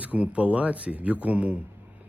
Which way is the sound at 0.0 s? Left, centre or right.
Right.